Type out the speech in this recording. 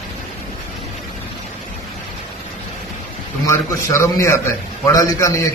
तुम्हारे को शर्म नहीं आता है? पढ़ा लिखा नहीं है।